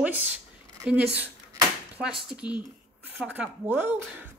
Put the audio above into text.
Choice in this plasticky fuck up world.